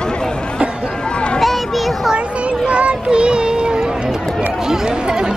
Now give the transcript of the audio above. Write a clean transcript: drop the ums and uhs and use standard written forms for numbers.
Baby horse, I love you.